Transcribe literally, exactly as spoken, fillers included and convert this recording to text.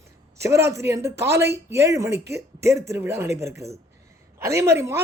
சிவராத்திரி அன்று காலை ஏழு மணிக்கு தேர் திருவிழா நடைபெறுகிறது. அதே மாதிரி மாலை.